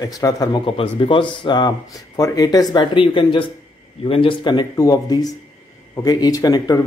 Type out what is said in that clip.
Extra thermocouples, because for 8S battery you can just connect two of these. Okay, each connector